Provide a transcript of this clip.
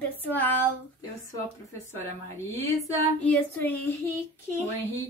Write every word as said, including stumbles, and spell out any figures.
Pessoal, Eu sou a professora Marisa. E eu sou o Henrique. O Henrique.